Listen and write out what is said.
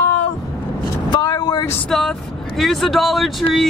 Fireworks stuff. Here's the Dollar Tree.